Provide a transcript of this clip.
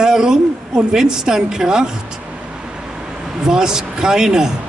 Herum und wenn's dann kracht, war's keiner.